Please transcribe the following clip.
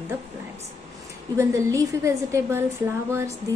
The plants. Even the leafy vegetable, flowers,